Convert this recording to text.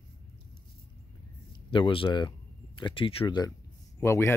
There was a teacher that, well, we had